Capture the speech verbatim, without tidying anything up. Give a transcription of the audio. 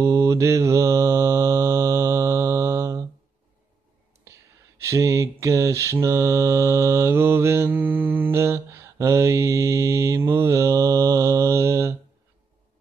Deva. Shri Krishna Govinda Hari Murari.